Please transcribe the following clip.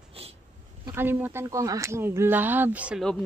Nakalimutan ko ang aking gloves sa loob.